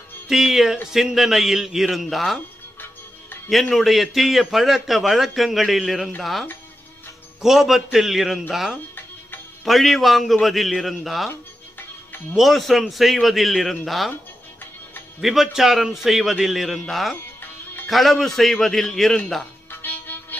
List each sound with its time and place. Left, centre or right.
0.3 s a man's voice: centre
3.7 s a man's voice: centre
7.4 s a man's voice: centre
12.4 s a man's voice: centre
15.1 s a man's voice: centre
19.7 s music: left